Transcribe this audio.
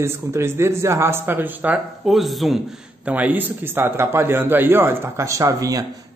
Com três dedos e arraste para ajustar o zoom. Então é isso que está atrapalhando aí, ó. Ele tá com a chavinha.